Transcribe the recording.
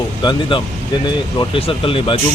ગાંધીધામ, જેને રોટરી સર્કલની બાજુમાં.